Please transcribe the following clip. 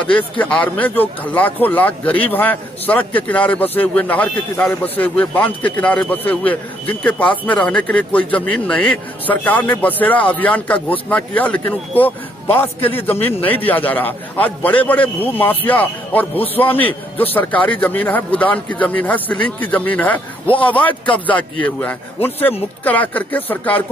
देश के आर में जो लाखों लाख गरीब हैं, सड़क के किनारे बसे हुए, नहर के किनारे बसे हुए, बांध के किनारे बसे हुए, जिनके पास में रहने के लिए कोई जमीन नहीं, सरकार ने बसेरा अभियान का घोषणा किया, लेकिन उनको बास के लिए जमीन नहीं दिया जा रहा। आज बड़े बड़े भू माफिया और भूस्वामी जो सरकारी जमीन है, भूदान की जमीन है, सीलिंग की जमीन है, वो अवैध कब्जा किए हुए हैं, उनसे मुक्त करा करके सरकार को।